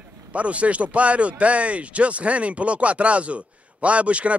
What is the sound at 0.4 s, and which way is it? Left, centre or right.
Speech, right.